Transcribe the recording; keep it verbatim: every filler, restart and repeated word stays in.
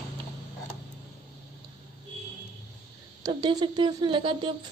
तो आप देख सकते हैं उसने लगा दिया।